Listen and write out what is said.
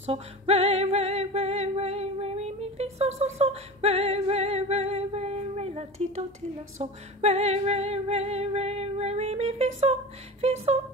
So, re, re, re, re, re, re, mi, fi, so, so, so, re, re, re, re, re, la, ti, do, ti, la, so, re, re, re, re, re, re, mi, fi, so, fi, so.